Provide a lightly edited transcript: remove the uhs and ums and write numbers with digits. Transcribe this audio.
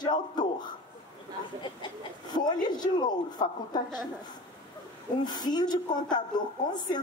De autor. Folhas de louro, facultativo. Um fio de contador concentrado.